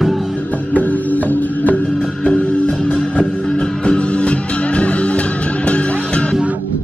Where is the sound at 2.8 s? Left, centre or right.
Left.